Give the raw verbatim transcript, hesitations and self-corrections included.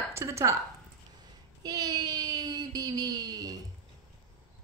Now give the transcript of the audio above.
Up to the top. Yay, B B.